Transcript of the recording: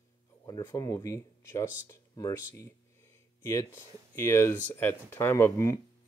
A wonderful movie, Just Mercy. It is, at the time of